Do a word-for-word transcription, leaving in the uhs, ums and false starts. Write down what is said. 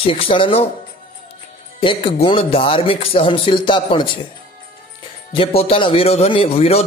શિક્ષણનો એક ગુણ ધાર્મિક સહનશીલતા પણ છે, જે પોતાના વિરોધોની વિરોધ.